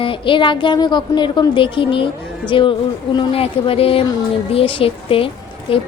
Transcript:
এর আগে আমি কখনো এরকম দেখিনি যে উনুনে একেবারে দিয়ে সেঁকতে। এই।